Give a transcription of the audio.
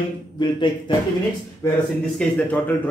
Will take 30 minutes, whereas in this case the total